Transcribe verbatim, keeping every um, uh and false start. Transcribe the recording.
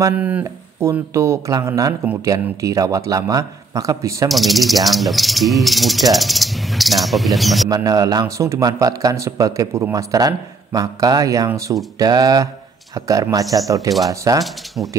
Untuk kelangenan kemudian dirawat lama, maka bisa memilih yang lebih muda. Nah, apabila teman-teman langsung dimanfaatkan sebagai burung masteran, maka yang sudah agak remaja atau dewasa kemudian